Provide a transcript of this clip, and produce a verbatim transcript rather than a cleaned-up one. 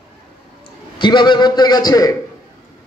কিভাবে বদলে গেছে?